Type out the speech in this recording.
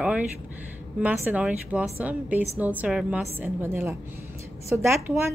Orange musk and orange blossom. Base notes are musk and vanilla. So that one